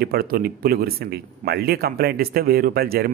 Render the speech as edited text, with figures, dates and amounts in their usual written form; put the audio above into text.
పడుతూ నిప్పులు కురిసింది. మళ్ళీ కంప్లైంట్ ఇస్తే 1000 రూపాయలు జరిమానా.